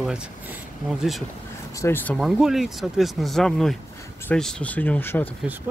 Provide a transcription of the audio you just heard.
Вот здесь вот представительство Монголии, соответственно, за мной представительство Соединенных Штатов и Испании.